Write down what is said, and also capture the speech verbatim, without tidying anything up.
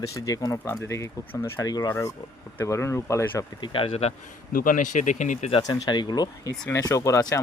বাংলাদেশের যে কোনো প্রান্তে থেকে খুব সুন্দর শাড়িগুলো অর্ডার করতে পারবেন রূপালয় শপটি থেকে। আর যারা দোকানে এসে দেখে নিতে যাচ্ছেন শাড়িগুলো, স্ক্রিনে শো করা আছে।